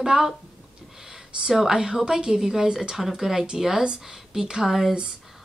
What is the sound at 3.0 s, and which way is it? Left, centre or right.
Speech, centre.